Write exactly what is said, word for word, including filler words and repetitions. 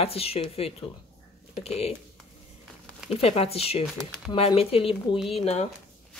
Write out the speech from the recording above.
Pati cheve tou. Ok. Li fè pati cheve. Mwen mete li bouyi nan.